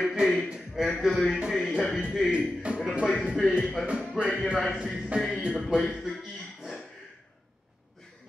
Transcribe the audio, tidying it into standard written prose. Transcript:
D and Dilly D, Heavy D, in the place to be, Greg and ICC in the place to eat.